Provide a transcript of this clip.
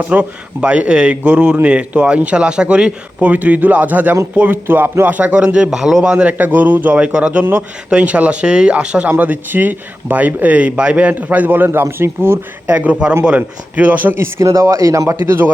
শুধুমাত্র এই গরুর নিয়ে। তো ইনশাল্লাহ আশা করি পবিত্র ঈদুল আজহা যেমন পবিত্র, আপনিও আশা করেন যে ভালো মানের একটা গরু জবাই করার জন্য, তো ইনশাল্লাহ সেই আশ্বাস আমরা দিচ্ছি। এই bye bye enterprise বলেন, রামসিংপুর অ্যাগ্রো ফার্ম বলেন। প্রিয় দর্শক, স্ক্রিনে দেওয়া এই নাম্বারটিতে যোগাযোগ।